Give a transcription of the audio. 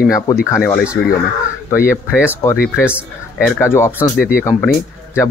मैं आपको दिखाने वाला हूँ इस वीडियो में। तो ये फ्रेश और रिफ्रेश एयर का जो ऑप्शंस देती है कंपनी, जब।